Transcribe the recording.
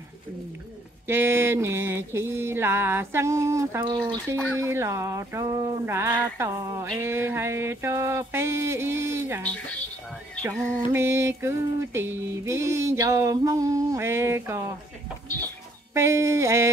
Chê nè chỉ là sinh tàu xí lò trôn ra tỏ ê hay cho bê ra trong mi cứ tỷ vi dầu mong ê cò bê.